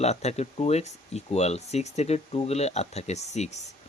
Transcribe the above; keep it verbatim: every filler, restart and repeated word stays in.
আর থাকে two x equal six থেকে two গেলে আর থাকে সিক্স।